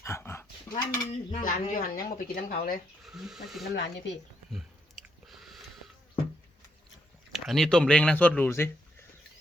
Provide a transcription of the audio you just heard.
อ่ะ ว่ามัน ร้านอยู่หันยังมาไปกินน้ำเขาเลยมากินน้ำร้านอยู่พี่ อันนี้ต้มเล้งนะสดดูสิ